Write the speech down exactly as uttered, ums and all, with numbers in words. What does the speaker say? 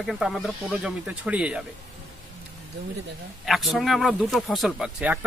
কিন্তু আমাদের পুরো জমিতে ছড়িয়ে যাবে। একসঙ্গে আমরা দুটো ফসল পাচ্ছি, একটা।